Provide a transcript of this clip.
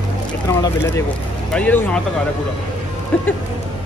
इतना बड़ा बिल है देखो भाई, ये देखो यहाँ तक आ रहा है पूरा।